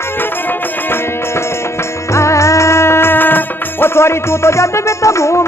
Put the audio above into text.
ओ छोरी तू तो जद भी तो घूम।